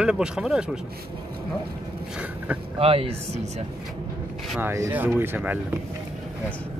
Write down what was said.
معلم واش خمراش واش؟ هاي الزيزه. هاي الزويته معلم.